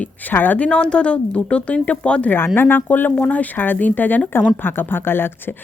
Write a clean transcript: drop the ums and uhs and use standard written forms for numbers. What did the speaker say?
সারাদিন অন্তত দুটো তিনটে পদ রান্না না করলে মনে হয় সারাদিনটা যেন কেমন ফাঁকা ফাঁকা লাগছে।